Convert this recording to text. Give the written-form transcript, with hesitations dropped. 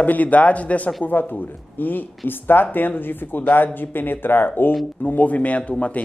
Estabilidade dessa curvatura e está tendo dificuldade de penetrar ou no movimento uma